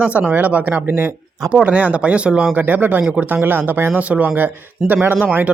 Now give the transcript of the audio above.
தான் சார் நான் வேலை பார்க்குறேன் அப்படின்னு. அப்போ உடனே அந்த பையன் சொல்லுவாங்க, டேப்லெட் வாங்கி கொடுத்தாங்கல்ல அந்த பையன் தான் சொல்லுவாங்க, இந்த மேடம் தான் வாங்கிட்டு.